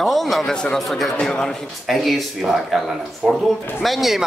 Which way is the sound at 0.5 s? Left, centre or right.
Centre.